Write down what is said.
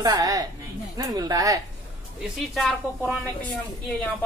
रहा है? नहीं मिल रहा है। इसी चार को पुराने के लिए हम किए यहाँ पर।